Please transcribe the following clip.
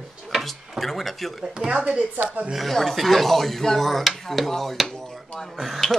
I'm just gonna win. I feel it. But now that it's up on the hill, What do you think? Feel all you want. Feel all you want.